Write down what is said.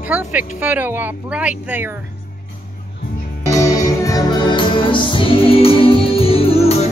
Perfect photo op right there.